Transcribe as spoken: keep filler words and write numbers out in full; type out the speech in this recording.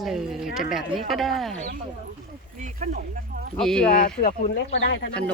เลยจะแบบนี้ก็ได้ มีขนมนะคะ มี เสือเสือผืนเล็กก็ได้ท่าน ขน